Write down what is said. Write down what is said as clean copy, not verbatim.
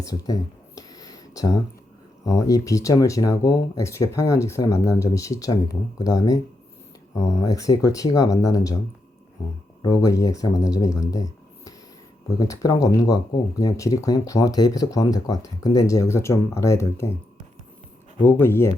했을 때, 자, 이 B점을 지나고 X축의 평행한 직선을 만나는 점이 C점이고, 그 다음에 x equal t가 만나는 점, 로그 2x가 만나는 점이 이건데, 뭐 이건 특별한 거 없는 것 같고, 그냥 길이 그냥 대입해서 구하면 될 것 같아. 근데 이제 여기서 좀 알아야 될 게, 로그 2x.